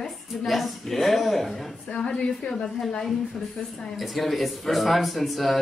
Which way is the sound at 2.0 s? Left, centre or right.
Left.